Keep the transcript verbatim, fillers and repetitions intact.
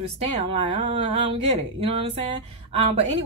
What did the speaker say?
Understand. I'm like, I don't, I don't get it. You know what I'm saying? Um, but anyway.